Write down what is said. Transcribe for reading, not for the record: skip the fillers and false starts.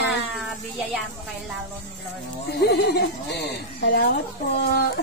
Biyayaan ko kay lalo ni Lord. Salamat po.